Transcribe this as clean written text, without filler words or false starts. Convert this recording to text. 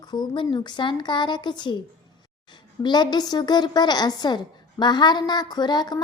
ખૂબ નુકસાનકારક છે. બ્લડ શુગર પર અસર. બહારના ખોરાકમાં.